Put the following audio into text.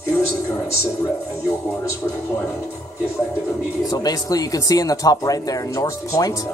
Here is the current sitrep and your orders for deployment, effective immediately. So basically, you can see in the top right there, North Point.